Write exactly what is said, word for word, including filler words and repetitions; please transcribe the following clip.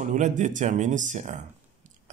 الأولى، déterminer C un.